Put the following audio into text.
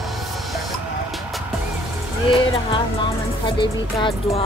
ये रहा माँ मनसा देवी का द्वार।